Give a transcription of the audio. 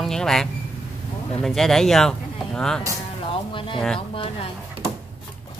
Nha các bạn. Rồi mình sẽ để vô. Đó. Lộn bên đây, lộn bên rồi.